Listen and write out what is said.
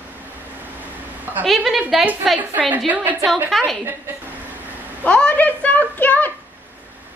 Even if they fake friend you, it's okay. Oh, that's so cute.